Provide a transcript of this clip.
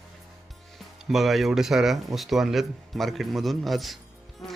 बघा, एवढे साऱ्या वस्तू आणल्यात मार्केटमधून आज.